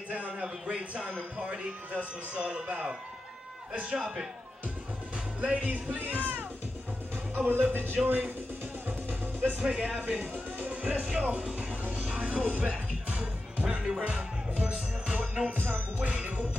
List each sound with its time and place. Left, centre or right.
0.3 s a man's voice: centre
5.4 s speech: right
7.3 s music: right
7.7 s speech: right
8.8 s music: right
9.6 s a man's voice: right
9.9 s speech: right
11.3 s music: right
11.8 s music: right
12.2 s music: right
13.8 s a man's voice: right
15.5 s speech: right